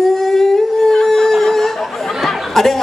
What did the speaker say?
Ada yang